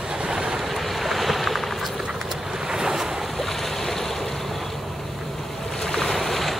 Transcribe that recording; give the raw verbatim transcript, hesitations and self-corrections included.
(no speech)